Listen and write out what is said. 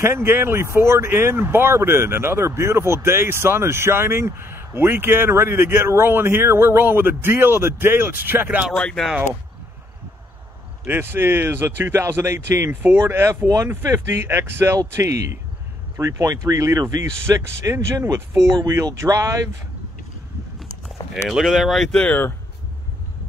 Ken Ganley Ford in Barberton. Another beautiful day, sun is shining. Weekend ready to get rolling here. We're rolling with the deal of the day. Let's check it out right now. This is a 2018 Ford F-150 XLT. 3.3 liter V6 engine with four-wheel drive. And look at that right there.